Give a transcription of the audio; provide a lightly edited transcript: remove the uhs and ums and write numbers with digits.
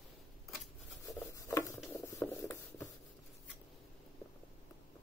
(no speech)